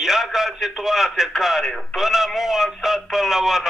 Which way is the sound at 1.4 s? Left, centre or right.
Centre.